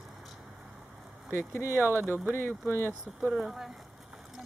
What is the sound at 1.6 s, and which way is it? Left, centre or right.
Speech, right.